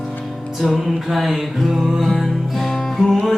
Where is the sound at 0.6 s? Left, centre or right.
Centre.